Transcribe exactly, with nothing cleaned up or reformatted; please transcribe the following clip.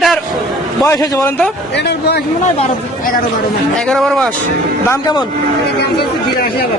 এটার বয়স হয়েছে বলেন তো? এটার বয়স মনে হয় বারো এগারো বারো মাস। এগারো বারো মাস। দাম কেমন? এটার দাম চাচ্ছি বিরাশি হাজার।